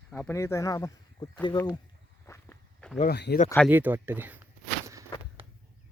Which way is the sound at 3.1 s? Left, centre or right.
Left.